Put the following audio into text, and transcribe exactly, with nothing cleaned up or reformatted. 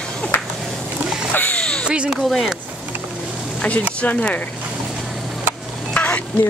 Freezing cold hands. I should shun her. Ah! No.